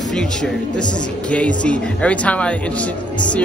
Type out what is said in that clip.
Future. This is Gazy. Every time I see